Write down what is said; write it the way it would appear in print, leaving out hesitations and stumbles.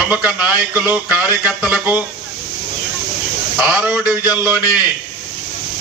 ప్రముఖ నాయకులు, కార్యకర్తలకు, 6వ డివిజన్లోని